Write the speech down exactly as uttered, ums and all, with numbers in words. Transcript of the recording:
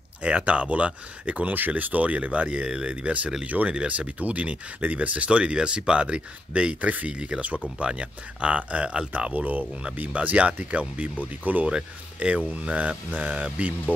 È a tavola e conosce le storie, le varie, le diverse religioni, le diverse abitudini, le diverse storie, i diversi padri dei tre figli che la sua compagna ha eh, al tavolo: una bimba asiatica, un bimbo di colore e un eh, bimbo.